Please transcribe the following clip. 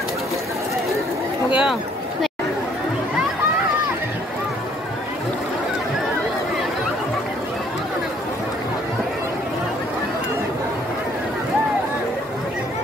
हो गया।